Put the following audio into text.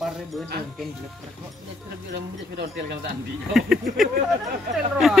Pare bâdâ mungkin. Sepeda ontel kan tadi. Ontel rowa.